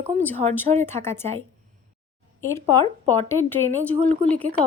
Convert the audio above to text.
এরকম ঝরঝরে থাকা চাই। এরপর পটের ড্রেনেজ হোলগুলিকে।